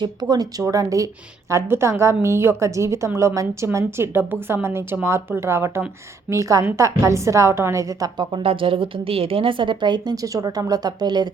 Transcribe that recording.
చెప్పుకొని చూడండి. అద్భుతంగా మీ యొక్క జీవితంలో మంచి మంచి డబ్బుకు సంబంధించి మార్పులు రావటం, మీకు అంతా కలిసి రావటం అనేది తప్పకుండా జరుగుతుంది. ఏదైనా సరే ప్రయత్నించి చూడటంలో తప్పే లేదు.